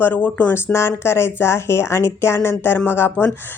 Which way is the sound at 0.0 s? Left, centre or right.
Left.